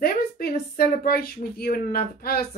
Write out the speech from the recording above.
There has been a celebration with you and another person.